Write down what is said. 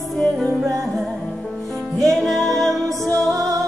Still right, and I'm so.